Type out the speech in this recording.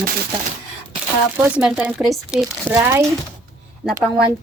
Nakita. Tapos, meron tayong crispy fry na pang 1